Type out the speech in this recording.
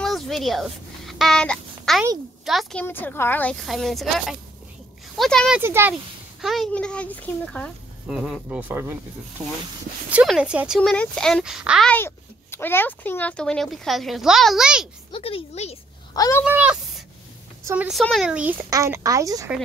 Those videos, and I just came into the car like 5 minutes ago. What time is it, Daddy? How many minutes I just came in the car? About 5 minutes, 2 minutes. 2 minutes, yeah, 2 minutes. And my dad was cleaning off the window because there's a lot of leaves. Look at these leaves all over us. So many leaves, and I just heard.